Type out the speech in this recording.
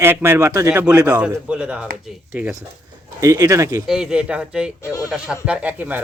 এক মায়ের বাচ্চা যেটা বলে দেওয়া হবে। বলে দেওয়া হবে, জি। ঠিক আছে। এটা নাকি? এই যে এটা হচ্ছে ওটা সাতকার একই মায়ের।